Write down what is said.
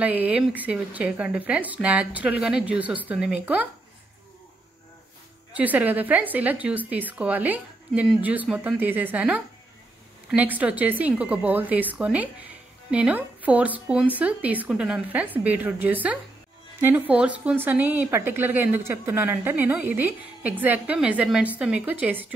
ఏ mixie చేయకండి friends, న్యాచురల్గానే juice వస్తుంది మీకు. చూసారు కదా ఫ్రెండ్స్, ఇలా జ్యూస్ తీసుకోవాలి. నేను జ్యూస్ మొత్తం తీసేసాను. నెక్స్ట్ వచ్చేసి ఇంకొక బౌల్ తీసుకొని నేను 4 స్పూన్స్ తీసుకుంటున్నాను friends beetroot juice. నేను 4 స్పూన్స్ అని పర్టికులర్గా ఎందుకు చెప్తున్నానంటే నేను ఇది ఎగ్జాక్ట్ మెజర్మెంట్స్తో మీకు చేసి